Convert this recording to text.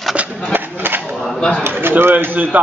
这位是大。